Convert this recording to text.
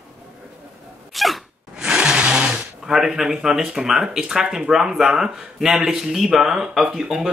Hatte ich nämlich noch nicht gemacht. Ich trage den Bronzer nämlich lieber auf die